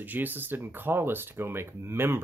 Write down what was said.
Jesus didn't call us to go make members.